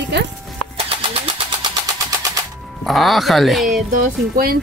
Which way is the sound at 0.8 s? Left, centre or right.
Centre.